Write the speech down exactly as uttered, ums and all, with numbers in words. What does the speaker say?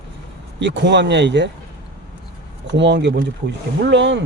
이게 고맙냐 이게? 고마운 게 뭔지 보여줄게. 물론.